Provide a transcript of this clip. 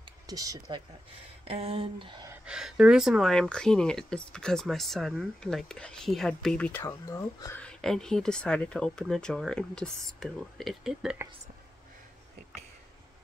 Just shit like that. And the reason why I'm cleaning it is because my son, like, he had baby Tylenol, and he decided to open the drawer and just spill it in there. So, like,